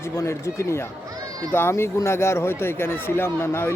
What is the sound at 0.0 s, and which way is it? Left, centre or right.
A man's voice, left.